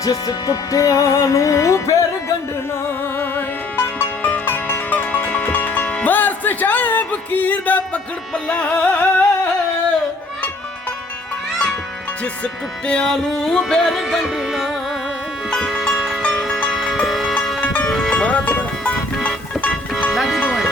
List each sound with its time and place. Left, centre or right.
0.0 s music: left
3.2 s music: left
12.9 s music: centre
13.3 s music: centre
15.4 s music: centre
18.1 s music: centre
20.1 s music: centre